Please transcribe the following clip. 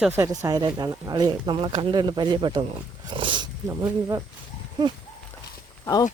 ദിവസമായിട്ട് സൈലന്റാണ്. ആള് നമ്മളെ കണ്ട് കണ്ട് പരിചയപ്പെട്ടു. നമ്മളിനിപ്പോൾ ഓ.